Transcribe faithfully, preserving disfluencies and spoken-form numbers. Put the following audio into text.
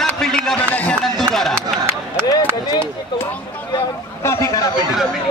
Fielding का प्रदर्शन नंदू द्वारा, काफी खराब फील्डिंग।